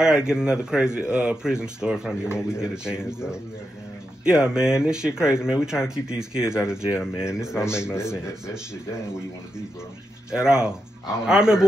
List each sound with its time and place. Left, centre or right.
0.0 s a man's voice: centre
7.2 s speech: left
7.4 s a man's voice: centre
7.9 s speech: left
10.3 s a man's voice: centre